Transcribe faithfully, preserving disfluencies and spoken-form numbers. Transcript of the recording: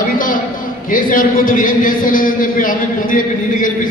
కవిత కేసీఆర్ కూతురు ఏం చేస్తలేదని చెప్పి ఆమె బుద్ధి చెప్పి నిన్ను గెలిపి.